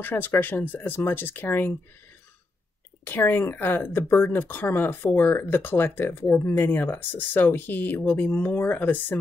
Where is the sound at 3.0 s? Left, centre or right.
Left.